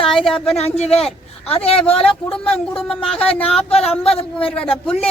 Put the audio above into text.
தாய் தகப்பன் 5 பேர். அதே போல குடும்பம் குடும்பமாக 40-50 பேரோட புள்ளி.